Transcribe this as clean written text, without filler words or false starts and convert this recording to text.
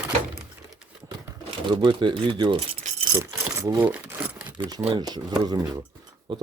зробити відео, щоб було більш-менш зрозуміло.